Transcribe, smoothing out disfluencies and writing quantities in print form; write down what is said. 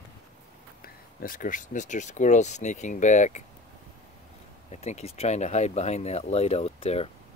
Mr. Squirrel's sneaking back. I think he's trying to hide behind that light out there.